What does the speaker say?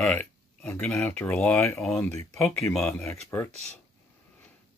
All right, I'm going to have to rely on the Pokemon experts.